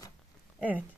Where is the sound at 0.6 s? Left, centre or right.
Centre.